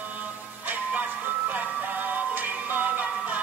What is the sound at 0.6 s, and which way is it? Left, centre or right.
Music, right.